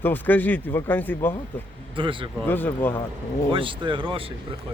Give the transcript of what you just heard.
То скажіть, вакансій багато? Дуже багато. Дуже багато. О. Хочете грошей, приходьте.